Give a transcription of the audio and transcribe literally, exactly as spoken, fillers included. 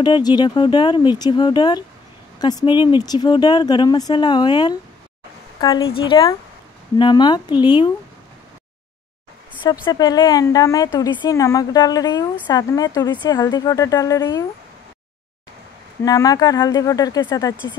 Powder, जीरा powder, मिर्ची powder, Kashmiri मिर्ची पाउडर, गरम मसाला, ऑयल, काली जीरा, नमक, लीव। सबसे पहले अंडा में थोड़ी सी नमक डाल रही हूँ, साथ में थोड़ी सी हल्दी पाउडर डाल रही हूँ। नमक और हल्दी पाउडर के साथ अच्छे से।